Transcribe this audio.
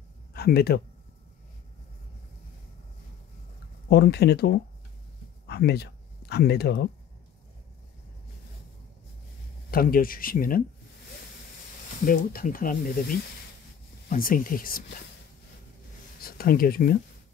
한 매듭, 오른편에도 한 매듭 당겨 주시면은 매우 탄탄한 매듭이 완성이 되겠습니다. 그래서 당겨주면.